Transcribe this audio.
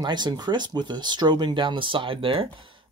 Nice and crisp with the strobing down the side there.